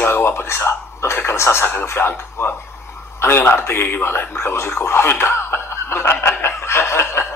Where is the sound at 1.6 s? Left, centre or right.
Left.